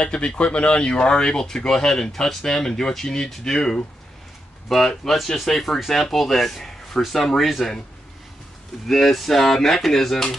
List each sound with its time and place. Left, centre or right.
0.0 s speech: left; by 7.6 s centre
8.8 s speech: centre